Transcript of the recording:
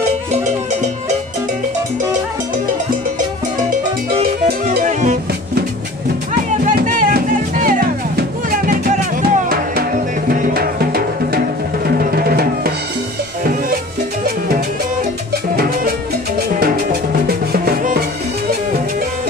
Ay, enfermera, enfermera, cúrame el corazón.